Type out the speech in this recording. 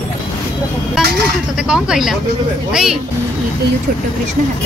ତତେ କ'ଣ କହିଲା ଏଇ? ଏଇ ଯୋଉ ଛୋଟ କୃଷ୍ଣ।